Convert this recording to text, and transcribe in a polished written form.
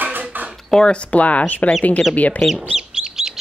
Or a splash, but I think it'll be a paint.